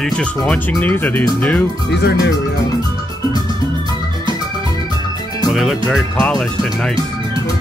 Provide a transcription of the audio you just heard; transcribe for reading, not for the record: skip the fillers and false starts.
Are you just launching these? Are these new? These are new, yeah. Well, they look very polished and nice.